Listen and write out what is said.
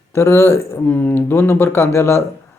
तर 2 नंबर कांद्याला.